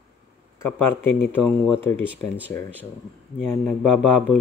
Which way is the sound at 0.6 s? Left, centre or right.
Centre.